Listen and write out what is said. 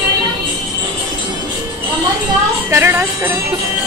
करो डांस करो।